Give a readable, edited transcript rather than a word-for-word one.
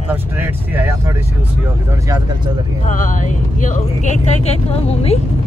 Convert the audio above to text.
मतलब स्ट्रेट सी है या थोड़ी सी उसी होगी, थोड़ी सी आजकल चल रही है। हाँ, ये केक का केक हुआ मम्मी।